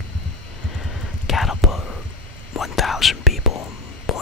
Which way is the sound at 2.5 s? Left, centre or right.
Left.